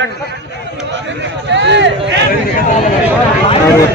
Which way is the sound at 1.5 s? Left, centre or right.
Right.